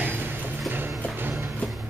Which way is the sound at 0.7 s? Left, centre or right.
Right.